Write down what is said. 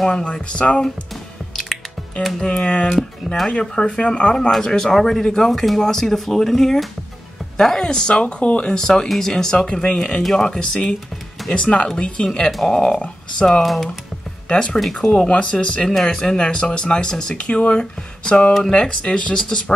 On like so. And then now your Perfume Atomizer is all ready to go. Can you all see the fluid in here? That is so cool and so easy and so convenient. And you all can see it's not leaking at all. So that's pretty cool. Once it's in there, it's in there. So it's nice and secure. So next is just to spray.